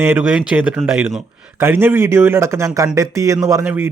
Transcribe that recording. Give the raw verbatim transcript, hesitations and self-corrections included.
നേരുകയും ചെയ്തിട്ടുണ്ടായിരുന്നു. കഴിഞ്ഞ വീഡിയോയിലടക്കം ഞാൻ കണ്ടെത്തി എന്ന് പറഞ്ഞ വീഡിയോ.